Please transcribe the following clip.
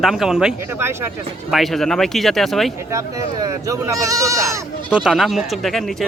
দাম কেমন ভাই? এটা 22,000 টাকা। 22,000 না ভাই? কি জাতে আছে ভাই? এটা আপনার যমুনাপাড়ি তোতা। তোতা না? মুখ চোখ দেখেন, নিচে।